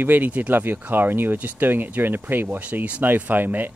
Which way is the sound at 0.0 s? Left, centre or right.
Right.